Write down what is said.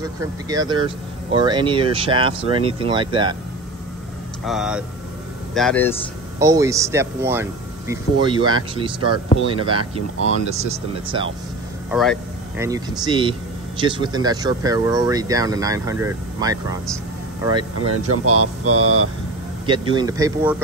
Are crimped together, or any of your shafts or anything like that. That is always step one before you actually start pulling a vacuum on the system itself. All right, and you can see just within that short pair, we're already down to 900 microns. All right, I'm gonna jump off, get doing the paperwork.